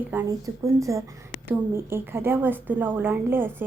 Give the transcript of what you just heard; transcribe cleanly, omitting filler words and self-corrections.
ठिकाणी चुकून जर तुम्ही एखाद्या वस्तूला ओलांडले असेल.